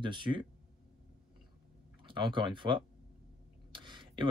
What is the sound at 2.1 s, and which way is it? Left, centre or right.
Speech, centre.